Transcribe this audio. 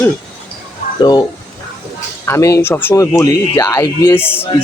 তো আমি সবসময় বলি যে আইবিএস।